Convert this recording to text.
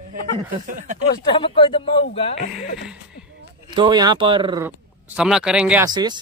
Costa में कोई तो मऊगा। तो यहाँ पर सामना करेंगे आशीष।